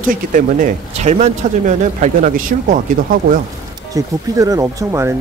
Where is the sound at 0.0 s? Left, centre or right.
Right.